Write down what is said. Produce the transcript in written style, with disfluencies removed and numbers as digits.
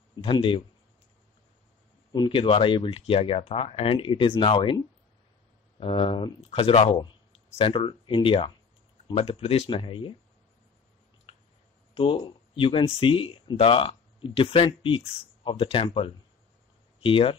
Dhandev, उनके द्वारा ये बिल्ड किया गया था। And it is now in Khajuraho, central India, Madhya Pradesh में है ये। तो you can see the different peaks of the temple here.